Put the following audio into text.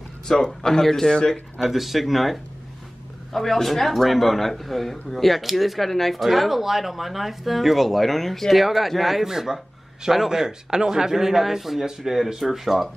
So I have this sick knife. Are we all strapped? Rainbow knife. Oh, yeah, we all strapped. Yeah, Keely's got a knife too. I have a light on my knife though. You have a light on yours? Yeah. They all got knives. Jerry, come here, bro. Show them theirs. I don't have any knives. Jerry got this one yesterday at a surf shop.